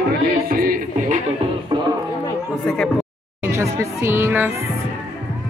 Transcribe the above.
Você quer pôr, gente, as piscinas.